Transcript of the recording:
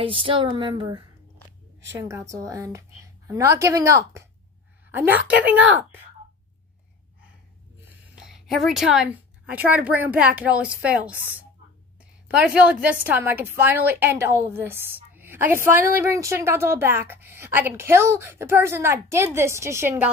I still remember Shin Godzilla, and I'm not giving up. I'm not giving up! Every time I try to bring him back, it always fails. But I feel like this time I can finally end all of this. I can finally bring Shin Godzilla back. I can kill the person that did this to Shin Godzilla.